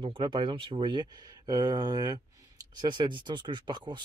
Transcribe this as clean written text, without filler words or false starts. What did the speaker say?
Donc là par exemple, si vous voyez, ça c'est la distance que je parcours.